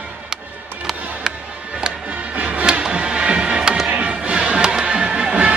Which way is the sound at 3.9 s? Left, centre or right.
Right.